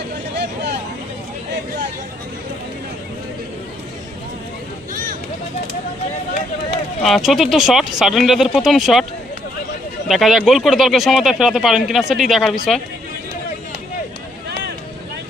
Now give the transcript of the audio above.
চতুর্থ shot, sudden ডেথের প্রথম shot. দেখা যাক গোল করে দলকে সমতায় ফেরাতে পারেন কিনা, সেটাই দেখার বিষয়।